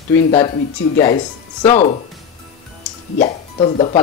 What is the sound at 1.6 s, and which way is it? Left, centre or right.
Speech, centre.